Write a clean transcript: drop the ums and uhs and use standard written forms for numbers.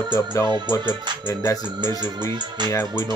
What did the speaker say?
Up, no, what up, and that's in misery, and we don't.